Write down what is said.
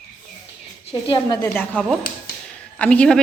সেটি আপনাদের দেখাবো। আমি কীভাবে।